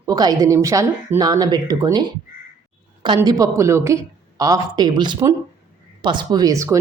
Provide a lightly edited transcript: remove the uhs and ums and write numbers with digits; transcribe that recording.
ఒక 5 నిమిషాలు నానబెట్టుకొని కందిపప్పులోకి half table spoon పసుపు వేసుకొని.